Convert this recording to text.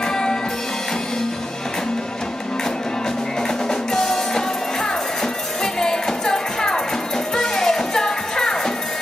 Girls don't count, women don't count, money don't count.